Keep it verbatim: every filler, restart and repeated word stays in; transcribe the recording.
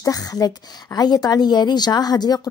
دخلك؟ عيط عليا ريجا هدري.